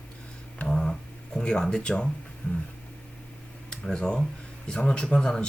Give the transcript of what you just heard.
공개가 안 됐죠. 그래서 이 삼성 출판사는.